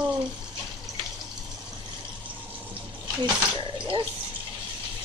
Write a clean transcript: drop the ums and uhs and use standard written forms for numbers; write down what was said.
We stir this.